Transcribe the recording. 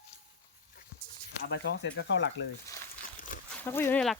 บ่าย 2เสร็จก็เข้าหลักเลย แล้วก็อยู่ในหลัก